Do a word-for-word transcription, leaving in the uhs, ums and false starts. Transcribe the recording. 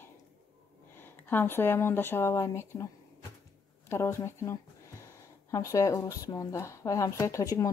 Ҳамсоя монда шава, вай мекунам, дароз мекунам. Ҳамсояи урус монда, вай ҳамсояи тоҷик монда.